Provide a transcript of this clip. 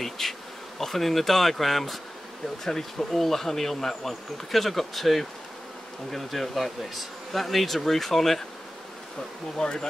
Each. Often in the diagrams it'll tell you to put all the honey on that one, but because I've got two, I'm going to do it like this. That needs a roof on it, but we'll worry about